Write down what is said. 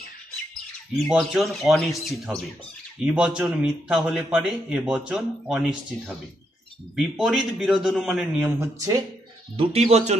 ই বচন অনিশ্চিত হবে। ই বচন মিথ্যা হলে পারে এ বচন অনিশ্চিত হবে। বিপরীত বিরোধ অনুমানের নিয়ম হচ্ছে দুটি বচন।